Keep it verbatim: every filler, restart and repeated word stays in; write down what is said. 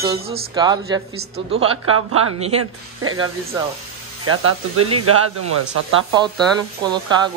Todos os cabos, já fiz todo o acabamento. Pega a visão. Já tá tudo ligado, mano. Só tá faltando colocar agora.